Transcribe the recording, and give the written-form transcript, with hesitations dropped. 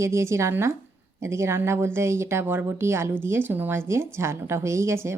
দিয়েছি রান্না। এদিকে রান্না বলতে এই যেটা বরবটি আলু দিয়ে চুনো মাছ দিয়ে ঝাল, ওটা হয়েই গেছে।